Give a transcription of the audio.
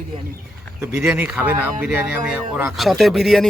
তো বিরিয়ানি খাবে না, বিরিয়ানি আমি ওরা খাবে। সাথে বিরিয়ানি।